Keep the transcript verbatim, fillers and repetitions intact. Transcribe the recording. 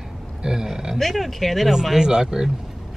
Uh, They don't care. They don't mind. this, This is awkward.